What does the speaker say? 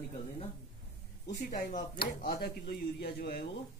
निकलने ना, उसी टाइम आपने आधा किलो यूरिया जो है वो।